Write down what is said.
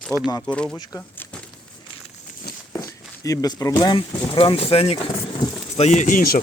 Одна коробочка. І без проблем в Grand Scenic стає інша.